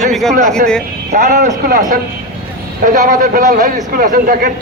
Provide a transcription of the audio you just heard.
স্কুলে আছেন, জাহানার স্কুলে আছেন, এই যে আমাদের বেলাল ভাই স্কুল আছেন, দেখেন।